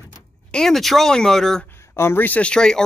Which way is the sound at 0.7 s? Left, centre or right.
Centre.